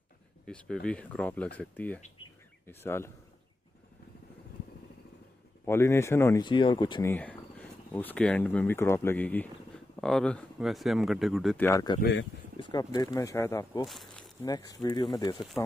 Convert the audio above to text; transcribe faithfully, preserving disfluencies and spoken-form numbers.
इस पे भी क्रॉप लग सकती है इस साल। पॉलिनेशन होनी चाहिए और कुछ नहीं है। उसके एंड में भी क्रॉप लगेगी। और वैसे हम गड्ढे गुड्ढे तैयार कर रहे हैं, इसका अपडेट मैं शायद आपको नेक्स्ट वीडियो में दे सकता हूँ।